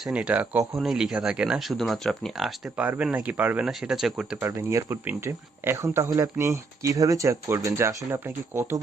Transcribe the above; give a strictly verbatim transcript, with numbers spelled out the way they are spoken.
এটা কখনোই লেখা থাকে না, শুধুমাত্র আপনি আসতে পারবেন নাকি পারবেন না সেটা চেক করতে পারবেন এয়ারপোর্ট প্রিন্টে। এখন তাহলে আপনি কিভাবে চেক করবেন যে আসলে আপনাকে কত